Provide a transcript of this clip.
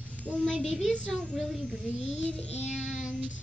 Well, my babies don't really read, and